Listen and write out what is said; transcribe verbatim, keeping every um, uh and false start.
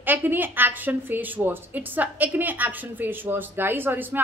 Acne action face wash, it's a acne action face wash guys. और इसमें।